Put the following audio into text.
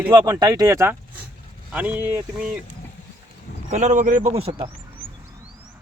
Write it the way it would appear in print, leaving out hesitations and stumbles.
आपण टाईट आहे याचा आणि तुम्ही कलर वगैरे बघू शकता.